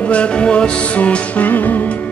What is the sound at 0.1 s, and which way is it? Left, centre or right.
Music, left.